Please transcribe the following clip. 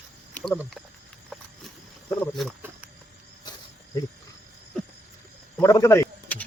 थांब, थांब, थांब. चल लवकर, लवकर. ठीक आहे. मोटर बंद करणार आहे.